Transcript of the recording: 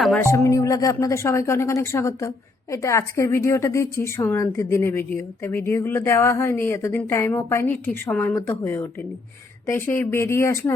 আমার সামনে নিউ ব্লগে আপনাদের সবাইকে অনেক অনেক স্বাগত। এটা আজকের ভিডিওটা দিচ্ছি সংক্রান্তির দিনে ভিডিও। তাই ভিডিওগুলো দেওয়া হয়নি, এতদিন টাইমও পাইনি, ঠিক সময় মতো হয়ে ওঠেনি। তাই সেই বেরিয়ে আসলাম।